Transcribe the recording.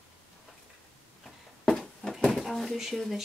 Okay, I want to show the